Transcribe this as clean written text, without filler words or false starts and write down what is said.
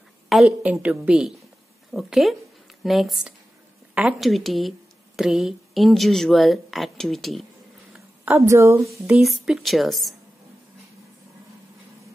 L into B. Okay. Next, activity 3, individual activity. Observe these pictures.